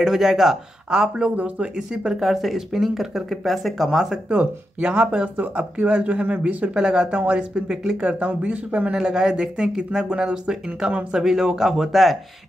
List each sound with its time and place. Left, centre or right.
0.0 s speech: centre
4.3 s speech: right
5.6 s speech: right
6.7 s speech: centre
8.9 s speech: centre